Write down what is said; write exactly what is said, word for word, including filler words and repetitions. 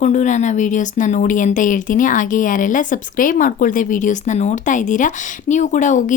ನನ್ನ ವೀಡಿಯೋಸ್ನ ನೋಡಿ ಅಂತ ಹೇಳ್ತೀನಿ. ಹಾಗೆ ಯಾರೆಲ್ಲ ಸಬ್ಸ್ಕ್ರೈಬ್ ಮಾಡ್ಕೊಳ್ದೆ ವೀಡಿಯೋಸ್ನ ನೋಡ್ತಾ ಇದ್ದೀರಾ, ನೀವು ಕೂಡ ಹೋಗಿ.